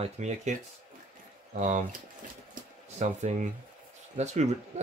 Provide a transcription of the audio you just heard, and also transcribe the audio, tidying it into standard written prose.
Tamiya kits. Something that's